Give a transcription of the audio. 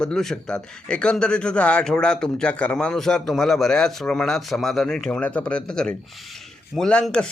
बदलू शकतात. एकंदरीतच हा आठवडा तुमच्या कर्मानुसार तुम्हाला बऱ्याच प्रमाणात समाधानी ठेवण्याचा प्रयत्न करेल. मुलांक.